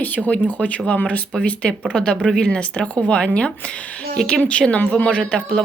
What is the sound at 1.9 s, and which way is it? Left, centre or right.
Speech, left.